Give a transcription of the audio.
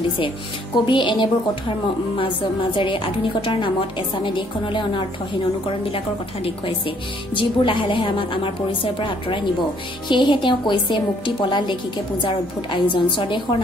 দিছে। কবিয়ে এনেবোৰ কথাৰ মাজেৰে আধুনিকতাৰ নামত এচামে দেশখনলৈ অনা অৰ্থহীন অনুকৰণবিলাকৰ কথা দেখুৱাইছে, যিবোৰ লাহে লাহে আমাক আমাৰ পৰিচয়ৰ পৰা আঁতৰাই নিব। সেয়েহে তেওঁ কৈছে, মুক্তি পলাল দেখিকে পূজাৰ অদ্ভুত আয়োজন। স্বদেশৰ।